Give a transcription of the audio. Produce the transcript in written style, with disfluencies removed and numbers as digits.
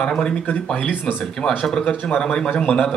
मारामारी मी कधी पाहिलीच नसेल किंवा अशा प्रकारची मारामारी माझ्या मनात.